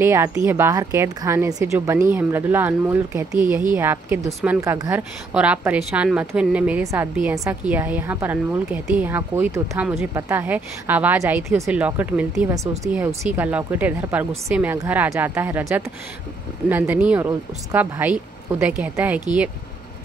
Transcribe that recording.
ले आती है बाहर कैद खाने से जो बनी है मृदुला अनमोल और कहती है यही है आपके दुश्मन का घर और आप परेशान मत हो, इनने मेरे साथ भी ऐसा किया है। यहाँ पर अनमोल कहती है यहाँ कोई तो था, मुझे पता है, आवाज़ आई थी, उसे लॉकेट मिलती है। वह सोचती है उसी का लॉकेट। इधर पर गुस्से में घर आ जाता है रजत, नंदनी और उसका भाई उदय कहता है कि ये।